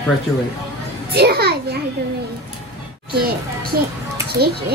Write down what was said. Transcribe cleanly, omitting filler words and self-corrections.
Graduate. Graduate. Get.